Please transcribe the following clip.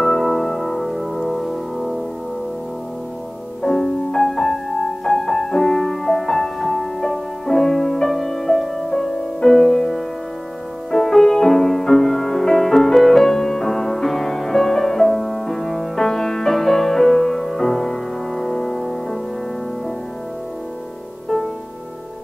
(no speech)